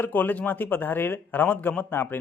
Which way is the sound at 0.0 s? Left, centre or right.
Left.